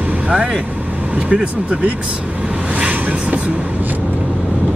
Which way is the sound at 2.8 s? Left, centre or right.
Right.